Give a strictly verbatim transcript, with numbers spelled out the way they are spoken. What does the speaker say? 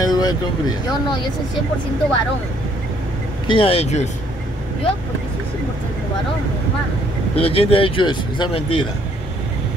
Eduardo Umbría? Yo no, yo soy cien por ciento varón. ¿Quién ha hecho eso? Yo, porque soy cien por ciento varón, mi hermano. ¿Pero quién te ha hecho eso? Esa mentira.